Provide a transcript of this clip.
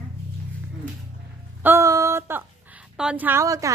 เออตอนเช้าอากาศ